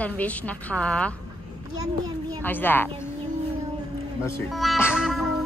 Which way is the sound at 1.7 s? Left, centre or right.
Centre.